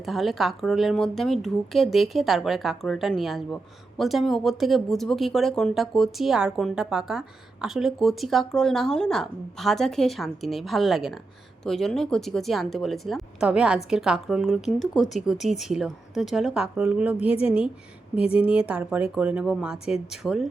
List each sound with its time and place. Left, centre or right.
0.0 s a woman's voice: centre
18.3 s a woman's voice: centre